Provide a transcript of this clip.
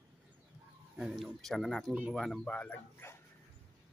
Ayan, inuumpisa na natin gumawa ng balag.